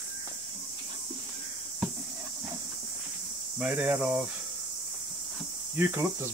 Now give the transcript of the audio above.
Made out of eucalyptus